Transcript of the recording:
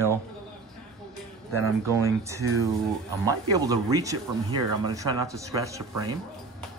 Then I'm going to, I might be able to reach it from here. I'm gonna try not to scratch the frame.